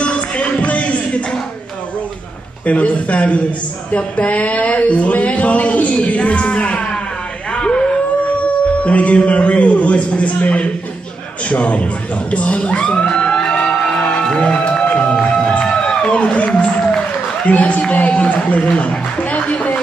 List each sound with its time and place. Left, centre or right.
0.0 s a sound: left
2.6 s speech: left
6.7 s music: left
7.5 s a sound: left
8.8 s speech: left; by 13.5 s centre
14.2 s music: left
15.6 s a sound: left
16.2 s music: left
17.5 s a man's voice: left